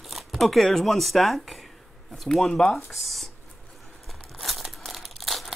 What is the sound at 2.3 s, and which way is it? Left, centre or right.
Speech, centre.